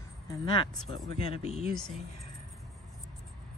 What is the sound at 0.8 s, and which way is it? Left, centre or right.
Speech, right.